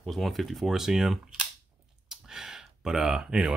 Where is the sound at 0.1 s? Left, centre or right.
Centre.